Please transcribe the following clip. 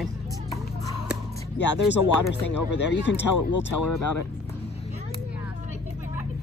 Yeah, there's a water thing over there. You can tell it. We'll tell her about it.